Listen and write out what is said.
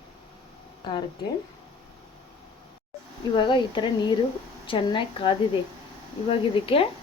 ಖಾರಕ್ಕೆ. ಇವಾಗ ಈ ಥರ ನೀರು ಚೆನ್ನಾಗಿ ಕಾದಿದೆ. ಇವಾಗ ಇದಕ್ಕೆ.